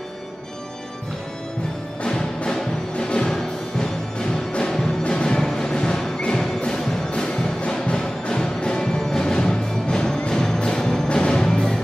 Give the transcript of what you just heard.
(no speech)